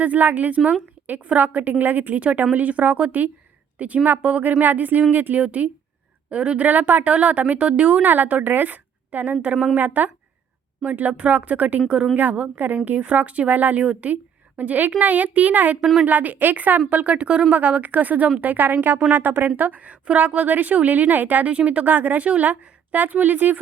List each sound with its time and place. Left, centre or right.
0.0 s a woman's voice: right